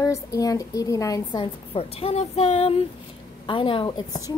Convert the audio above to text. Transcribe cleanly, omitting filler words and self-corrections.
$89 for 10 of them. I know it's too